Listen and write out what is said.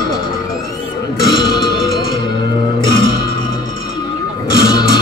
(no speech)